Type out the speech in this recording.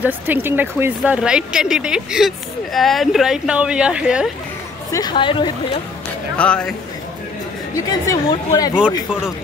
Just thinking like who is the right candidate, and right now we are here. Say hi, Rohit bhaiya. Hi. You can say vote for anyone. Vote for.